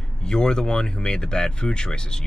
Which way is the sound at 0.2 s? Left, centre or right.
Centre.